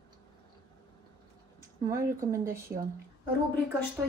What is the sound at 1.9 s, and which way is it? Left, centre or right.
Speech, centre.